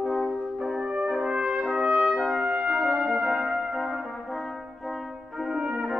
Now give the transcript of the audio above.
(no speech)